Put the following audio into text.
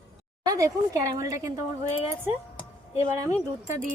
দেখুন ক্যারামেলটা কিন্তু আমার হয়ে গেছে। এবার আমি দুধটা দিয়ে